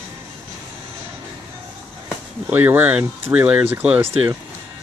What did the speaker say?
Well, you're wearing 3 layers of clothes too.